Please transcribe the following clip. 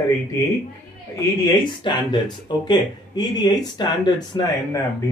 88 EDI standards. Okay, EDI ஸ்டாண்டர்ட்ஸ்னா என்ன?